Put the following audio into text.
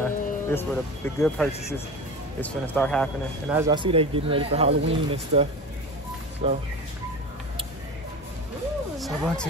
This where the good purchases is finna start happening. And as y'all see, they getting ready for Halloween and stuff. So, it's a bunch of